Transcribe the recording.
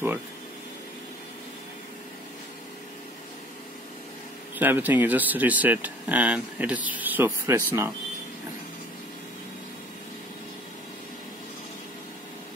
Work. So everything is just reset and it is so fresh now.